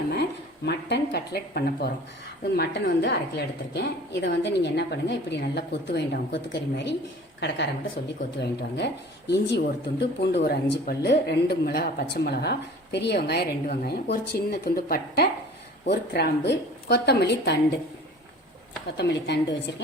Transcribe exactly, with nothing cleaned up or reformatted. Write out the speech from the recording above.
நம்ம mutton cutlet பண்ண போகிறோம். அது மட்டன் வந்து அரை கிலோ எடுத்திருக்கேன். இதை வந்து நீங்கள் என்ன பண்ணுங்கள், இப்படி நல்லா கொத்து வாங்கிட்டு வாங்க. கொத்துக்கறி மாதிரி கடைக்காரங்கிட்ட சொல்லி கொத்து வாங்கிட்டு வாங்க. இஞ்சி ஒரு துண்டு, பூண்டு ஒரு அஞ்சு பல், ரெண்டு மிளகா பச்சை மிளகா, பெரிய வெங்காயம் ரெண்டு வெங்காயம், ஒரு சின்ன துண்டு பட்டை, ஒரு கிராம்பு, கொத்தமல்லி தண்டு கொத்தமல்லி தண்டு வச்சுருக்கேன்.